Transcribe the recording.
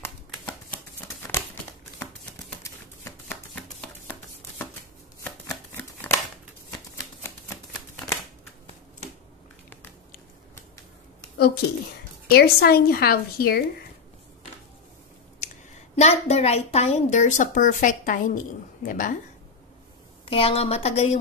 Okay, air sign you have here. Not the right time, there's a perfect timing, diba? Kaya nga matagal yung